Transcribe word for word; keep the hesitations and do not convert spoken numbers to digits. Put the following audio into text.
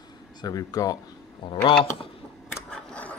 So we've got on or off.